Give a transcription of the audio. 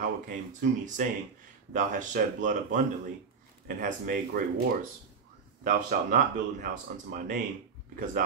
Yahweh came to me, saying, Thou hast shed blood abundantly, and hast made great wars. Thou shalt not build an house unto my name, because thou